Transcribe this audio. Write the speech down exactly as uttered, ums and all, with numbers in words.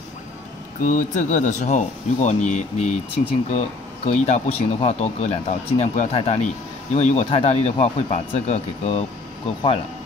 割这个的时候，如果你你轻轻割，割一刀不行的话，多割两刀，尽量不要太大力，因为如果太大力的话，会把这个给割割坏了。